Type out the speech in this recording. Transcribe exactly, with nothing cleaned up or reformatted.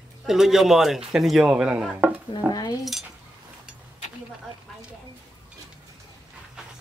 លួចយកមកហ្នឹង ចឹងនេះយកមកពេលហ្នឹង ហ្នឹងហើយ។